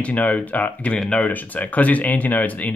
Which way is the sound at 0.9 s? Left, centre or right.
Centre.